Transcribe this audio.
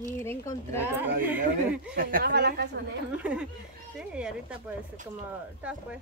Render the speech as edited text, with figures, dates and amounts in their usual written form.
Mira, encontrar. Sonaba la calzoneta. Sí, y ahorita pues como ahorita pues.